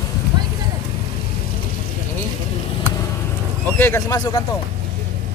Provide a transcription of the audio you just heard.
Ini. Oke, kasih masuk kantong.